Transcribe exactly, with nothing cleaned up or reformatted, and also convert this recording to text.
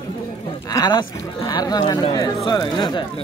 हारस हार नखानु के। सर होइन।